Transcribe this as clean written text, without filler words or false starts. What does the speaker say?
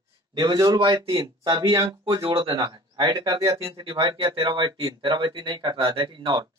Divisible by 3, सभी अंक को जोड़ देना है, ऐड कर दिया, 3 से डिवाइड किया, 13/3, 13/3 नहीं कट रहा है, that is not.